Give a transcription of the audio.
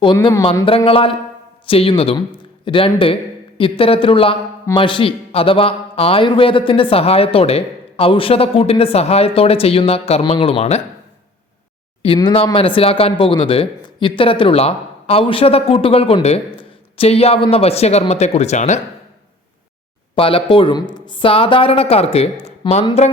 ഒന്ന് മന്ത്രങ്ങളാൽ ചെയ്യുന്നതും രണ്ട് ഇത്തരത്തിലുള്ള മഷി അഥവാ ആയുർവേദത്തിൻ്റെ സഹായത്തോടെ ഔഷധക്കൂട്ടിൻ്റെ സഹായത്തോടെ ചെയ്യുന്ന കർമ്മങ്ങളുമാണ്. ഇന്ന് നാം മനസ്സിലാക്കാൻ പോകുന്നത് ഇത്തരത്തിലുള്ള ഔഷധക്കൂട്ടുകൾ കൊണ്ട് ചെയ്യാവുന്ന വശ്യകർമ്മത്തെക്കുറിച്ചാണ്. പലപ്പോഴും സാധാരണക്കാർക്ക് മന്ത്രങ്ങൾ